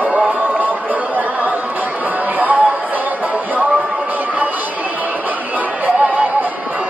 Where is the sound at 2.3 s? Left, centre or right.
Right.